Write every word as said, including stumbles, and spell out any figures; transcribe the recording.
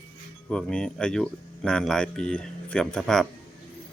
พวกนี้อายุนานหลายปีเสื่อมสภาพ